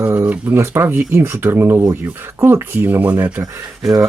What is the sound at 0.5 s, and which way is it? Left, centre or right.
Speech, right.